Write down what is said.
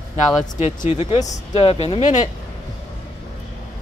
Now let's get to the good stuff in a minute.